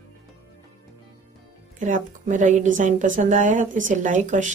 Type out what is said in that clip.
अगर आपको मेरा ये डिज़ाइन पसंद आया है तो इसे लाइक और